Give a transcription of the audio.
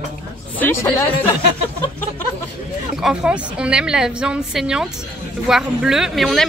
Si, Donc, en France, on aime la viande saignante, voire bleue, mais on aime